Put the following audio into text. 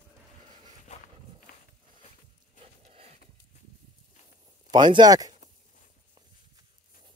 Find Zach.